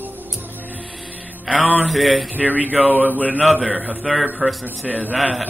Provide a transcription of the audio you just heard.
Here we go with another. A third person says, I